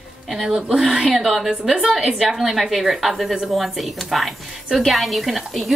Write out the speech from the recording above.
And I love the little handle on this. This one is definitely my favorite of the visible ones that you can find. So again, you can